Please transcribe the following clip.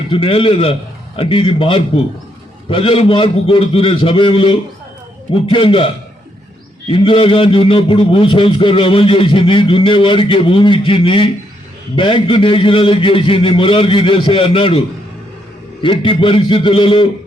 అవుతున్నాయా లేదా? అంటే ఇది మార్పు. ప్రజలు మార్పు కోరుతునే సమయంలో ముఖ్యంగా ఇందిరాగాంధీ ఉన్నప్పుడు భూ సంస్కరణ అమలు చేసింది, దున్నేవాడికి భూమి ఇచ్చింది, బ్యాంకు నేషనలైజ్ చేసింది. మొరార్జీ దేశాయ్ అన్నాడు, ఎట్టి పరిస్థితులలో.